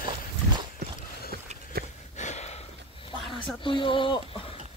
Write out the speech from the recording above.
Para sa tuyo.